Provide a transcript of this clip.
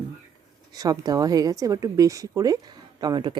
সব দেওয়া হয়ে গেছে। এবার একটু বেশি করে টমেটো।